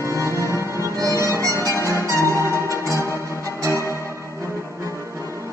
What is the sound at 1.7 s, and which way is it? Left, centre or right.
Music, left.